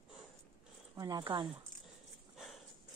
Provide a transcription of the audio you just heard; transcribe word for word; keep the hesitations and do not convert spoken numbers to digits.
Con la calma.